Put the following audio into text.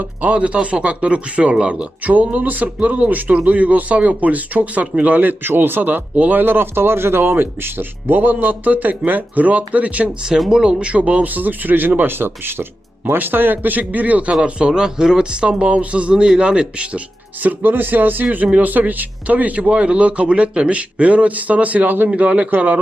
Adeta sokakları kusuyorlardı. Çoğunluğunu Sırpların oluşturduğu Yugoslavya polisi çok sert müdahale etmiş olsa da olaylar haftalarca devam etmiştir. Boban'ın attığı tekme Hırvatlar için sembol olmuş ve bağımsızlık sürecini başlatmıştır. Maçtan yaklaşık bir yıl kadar sonra Hırvatistan bağımsızlığını ilan etmiştir. Sırpların siyasi yüzü Milosevic tabii ki bu ayrılığı kabul etmemiş ve Hırvatistan'a silahlı müdahale kararı